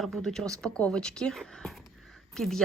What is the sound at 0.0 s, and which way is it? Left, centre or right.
Speech, centre.